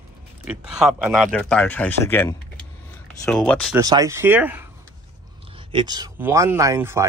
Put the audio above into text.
It have another tire size again. So what's the size here? It's 195.